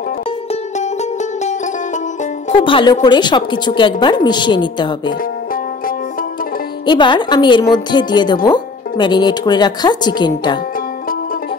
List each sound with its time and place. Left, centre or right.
2.5 s a woman's voice: left
6.9 s a woman's voice: centre